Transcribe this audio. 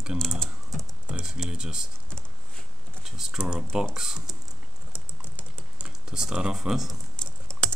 Gonna basically just draw a box to start off with.